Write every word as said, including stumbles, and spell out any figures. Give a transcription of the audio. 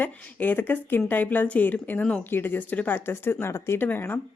ഏതൊക്കെ സ്കിൻ ടൈപ്പിൽ അത് ചേരും എന്ന് നോക്കിയിട്ട് ജസ്റ്റ് ഒരു പാച്ച് ടെസ്റ്റ് നടത്തിയിട്ട് വേണം.